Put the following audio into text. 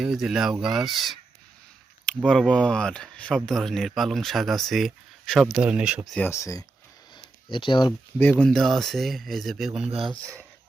ওই যে লাউ গাছ, বরাবর সব ধরনের পালং শাক আছে, সব ধরনের সবজি আছে। এটি আবার বেগুন দেওয়া আছে, এই যে বেগুন গাছ।